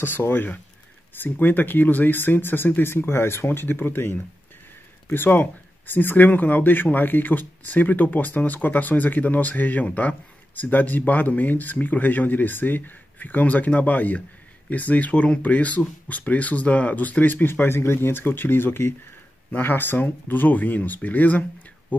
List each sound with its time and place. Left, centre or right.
0.0 s speech: left